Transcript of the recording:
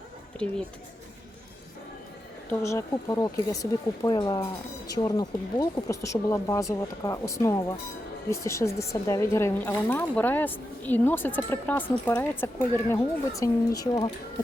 Привіт. То вже купу років я собі купила чорну футболку, просто щоб була базова така основа, 269 гривень. А вона бере і носиться прекрасно, переться, колір не губиться, ні нічого.